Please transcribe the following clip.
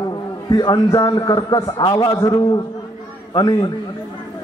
ती अन्जान कर्कश आवाजहरू अनि।